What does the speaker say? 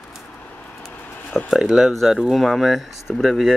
A tadyhle vzadu máme, jestli to bude vidět,